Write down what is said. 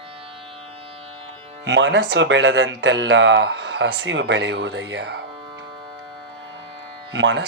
ಮನಸ್ಸು ಬೆಳೆದಂತೆಲ್ಲ ಹಸಿವು ಬೆಳೆಯುವುದಯ್ಯ. ಮನಸ್ಸು.